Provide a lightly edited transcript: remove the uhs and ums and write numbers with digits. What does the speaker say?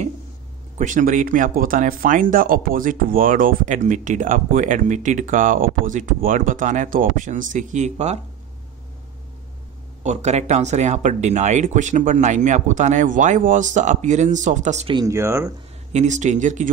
Question number 8 में आपको बताना है find the opposite word of admitted. आपको एडमिटेड का अपोजिट वर्ड बताना है, तो ऑप्शन देखिए एक बार, और करेक्ट आंसर यहाँ पर denied. Question number 9 में आपको बताना है why was the appearance of the stranger, यानी स्ट्रेंजर की जो